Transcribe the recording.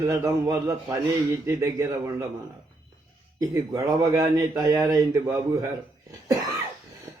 వెళ్ళడం వల్ల తనే ఇంటి దగ్గర ఉండమన్నారు. ఇది గొడవగానే తయారైంది బాబుగారు.